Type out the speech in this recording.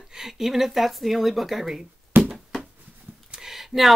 Even if that's the only book I read. Now,